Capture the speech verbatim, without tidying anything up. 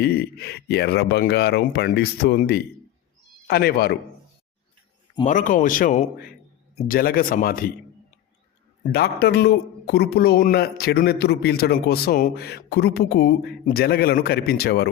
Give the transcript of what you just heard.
ఎర్ర బంగారం పండిస్తోంది అనేవారు. మరొక అంశం జలగ సమాధి. డాక్టర్లు కురుపులో ఉన్న చెడు నెత్తురు పీల్చడం కోసం కురుపుకు జలగలను కరిపించేవారు.